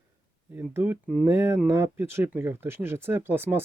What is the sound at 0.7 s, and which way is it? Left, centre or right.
Speech, right.